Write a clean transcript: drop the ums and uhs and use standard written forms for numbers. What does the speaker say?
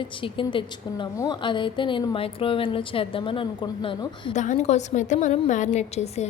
Chicken తెచ్చుకున్నాము. అదైతే నేను మైక్రోవేవ్లో చేద్దామని అనుకుంటున్నాను. దానికోసం అయితే మనం మ్యారినేట్ చేసేయాలి.